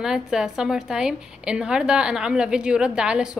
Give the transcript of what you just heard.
قناة سمر تايم. النهاردة أنا عاملة فيديو رد على.